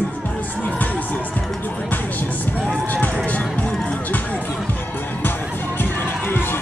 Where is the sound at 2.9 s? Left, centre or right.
Left.